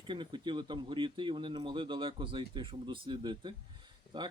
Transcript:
Не хотіли там горіти, і вони не могли далеко зайти, щоб дослідити. Так?